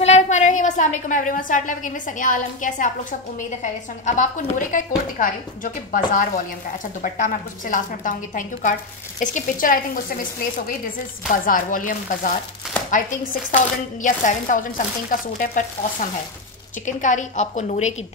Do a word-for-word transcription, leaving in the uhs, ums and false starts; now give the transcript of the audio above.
बिस्मिल्लाहिर्रहमानिर्रहीम, अस्सलाम वालेकुम everyone, start live again with Sania Alam. कैसे आप लोग सब? उम्मीद है खैरियत से होंगे। अब आपको नूरे का एक कोट दिखा रही हूँ जो कि बाजार वॉल्यूम का है। अच्छा, दुपट्टा मैं आपको सबसे लास्ट में बताऊंगी। Thank you card, इसकी picture I think मुझसे मिसप्लेस हो गई। This is बाजार वॉल्यूम बाजार, I think six thousand या seven thousand something का सूट है, पर ऑसम है। चिकनकारी आपको नूरे की।